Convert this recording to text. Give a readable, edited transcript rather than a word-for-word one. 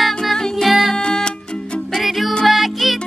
Berdua kita.